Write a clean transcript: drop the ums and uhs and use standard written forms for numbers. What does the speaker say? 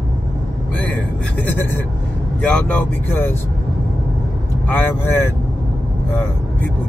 Man, y'all know, because I have had people